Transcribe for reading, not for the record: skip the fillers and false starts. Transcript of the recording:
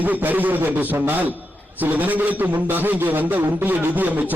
தருகிறது என்று சொன்னால், சில தினங்களுக்கு முன்பாக இங்கே வந்த ஒன்றிய நிதி அமைச்சர்.